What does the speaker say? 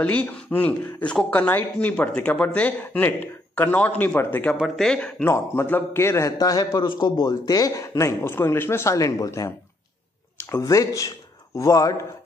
नी। इसको नाइट नहीं पढ़ते, क्या पढ़ते? निट। नॉट नहीं पढ़ते, क्या पढ़ते? Not. मतलब के रहता है पर उसको बोलते नहीं, उसको इंग्लिश में साइलेंट बोलते हैं। Which word